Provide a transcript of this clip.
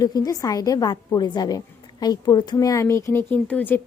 কিন্তু সাইডে বাদ পড়ে যাবে। এই প্রথমে আমি এখানে কিন্তু যে